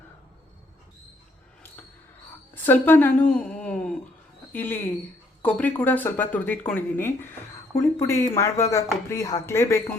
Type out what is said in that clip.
ಸ್ವಲ್ಪ ನಾನು ಇಲ್ಲಿ ಕೊಬ್ಬರಿ ಕೂಡ ಸ್ವಲ್ಪ ತುರಿದಿಟ್ಕೊಂಡಿದ್ದೀನಿ. ಹುಳಿ ಪುಡಿ ಮಾಡುವಾಗ ಕೊಬ್ಬರಿ ಹಾಕಲೇಬೇಕು.